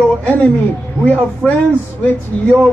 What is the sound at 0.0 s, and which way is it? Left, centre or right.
A woman's voice, centre.